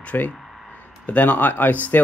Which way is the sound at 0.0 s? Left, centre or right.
Left.